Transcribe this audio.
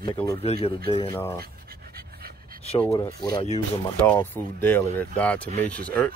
Make a little video today and show what I use in my dog food daily, that diatomaceous earth.